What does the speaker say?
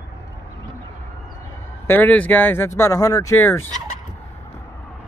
There it is, guys. That's about 100 chairs.